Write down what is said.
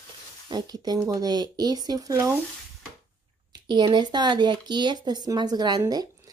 Aquí tengo de Easy Flow. Y en esta de aquí, esta es más grande.